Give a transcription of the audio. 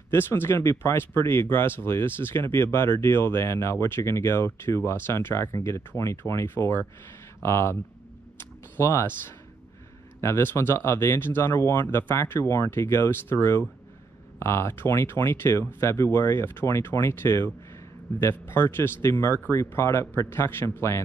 This one's going to be priced pretty aggressively. This is going to be a better deal than what you're going to go to SunTracker and get a 2024. Plus, now this one's the engine's under warranty. The factory warranty goes through 2022, February of 2022. They've purchased the Mercury Product Protection Plan.